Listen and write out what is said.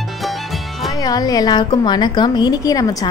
Hi all, எல்லாருக்கும் வணக்கம். இன்றைக்கி நம்ம